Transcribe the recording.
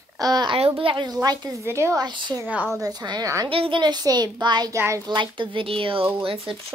I hope you guys like this video. I say that all the time. I'm just gonna say bye, guys. Like the video and subscribe.